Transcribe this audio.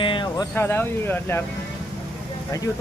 વરસાદ આવી ગયો એટલે હજુ.